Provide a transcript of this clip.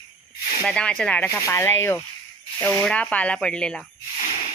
बदामाच्या झाडाचा पाला आहे हो, एवढा पाला पडलेला.